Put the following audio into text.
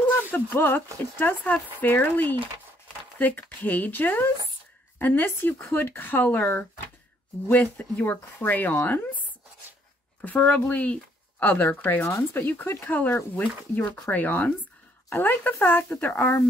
Love the book. It does have fairly thick pages, and this you could color with your crayons, preferably other crayons, but you could color with your crayons. I like the fact that there are